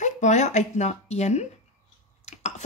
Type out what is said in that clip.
Kyk baie uit na een.